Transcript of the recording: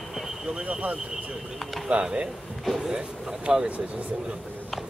嫁がファンって強い。まあね、そうですね。川口は人生ね。